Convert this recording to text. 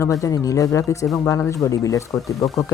ধন্যবাদ জানাই নীলয় গ্রাফিক্স এবং বাংলাদেশ বডি বিল্ডার্স কর্তৃপক্ষকে।